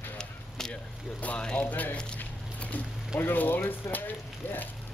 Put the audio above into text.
Yeah. You're lying. All day. Want to go to Lotus tonight? Yeah.